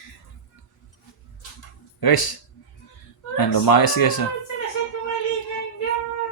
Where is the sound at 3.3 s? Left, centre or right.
Left.